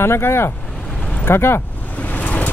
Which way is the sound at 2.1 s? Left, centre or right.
Left.